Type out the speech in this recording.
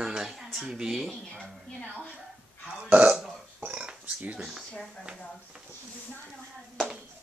On the TV. Excuse me.